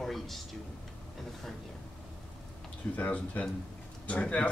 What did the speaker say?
For each student in the current year. 2010,